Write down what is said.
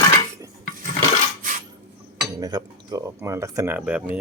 นี่นะครับก็ออกมาลักษณะแบบนี้